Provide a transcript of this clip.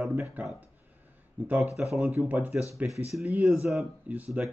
Do Mercator. Então aqui está falando que um pode ter a superfície lisa, isso daqui.